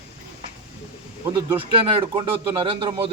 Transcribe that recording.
ಒಂದು ದೃಷ್ಟಿಯನ್ನು ಹಿಡ್ಕೊಂಡು ಇವತ್ತು ನರೇಂದ್ರ ಮೋದಿ.